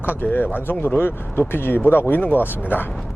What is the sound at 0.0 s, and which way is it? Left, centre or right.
Speech, left.